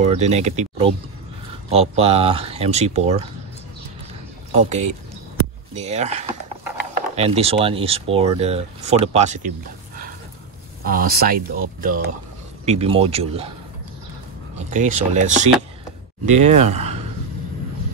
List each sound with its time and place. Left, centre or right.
0.0 s speech: centre
4.6 s speech: centre
10.8 s speech: right
14.7 s speech: centre